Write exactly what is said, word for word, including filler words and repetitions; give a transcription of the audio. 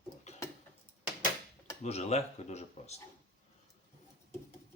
От. Дуже легко і дуже просто.